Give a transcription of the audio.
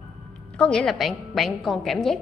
Có nghĩa là bạn còn cảm giác.